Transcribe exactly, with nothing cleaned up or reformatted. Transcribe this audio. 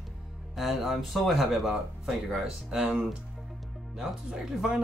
And I'm so happy about. Thank you guys. And now to actually find